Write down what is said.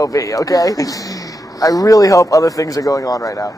Okay? I really hope other things are going on right now.